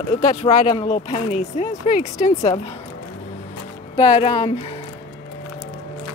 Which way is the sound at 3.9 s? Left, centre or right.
Left.